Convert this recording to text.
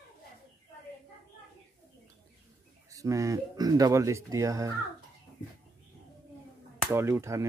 इसमें double disc दिया है, ट्रॉली उठाने।